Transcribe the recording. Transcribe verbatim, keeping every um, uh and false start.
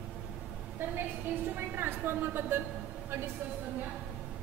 तर next instrument ट्रान्सफॉर्मरबद्दल discuss करूया.